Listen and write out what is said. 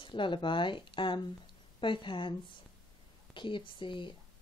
Lullabye, both hands, key of C.